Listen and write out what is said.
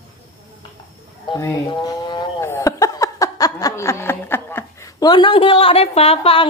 Nih. Ngono ngelokne bapak.